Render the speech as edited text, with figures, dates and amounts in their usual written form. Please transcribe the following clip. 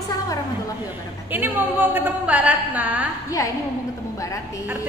Assalamualaikum warahmatullahi wabarakatuh. Ini mumpung ketemu Mbak Ratna. Iya, ini mumpung ketemu Mbak Rati.